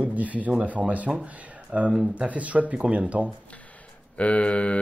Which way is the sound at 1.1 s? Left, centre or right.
Right.